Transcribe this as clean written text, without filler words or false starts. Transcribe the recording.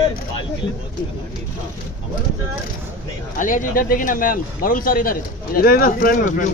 आलिया जी इधर देखिए ना मैम, वरुण सर इधर इधर इधर फ्रंट में।